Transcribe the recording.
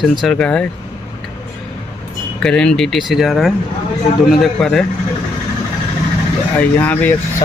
Sensor का है, current DTC जा रहा है, ये दोनों देख पा रहे हैं। तो यहाँ भी एक।